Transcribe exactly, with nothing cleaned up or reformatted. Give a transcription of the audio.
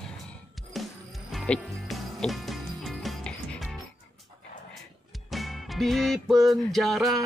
Di penjara.